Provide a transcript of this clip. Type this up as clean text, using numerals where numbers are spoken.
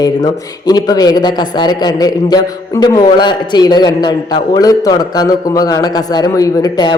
ഇനിയിപ്പോൾ വേഗത കസാര കണ്ട് എന്റെ മോളെ ചെയ്യണത് കണ്ടാണ് കേട്ടോ. ഓള് തുടക്കാൻ നോക്കുമ്പോൾ കാണാൻ കസാര മുഴുവനും.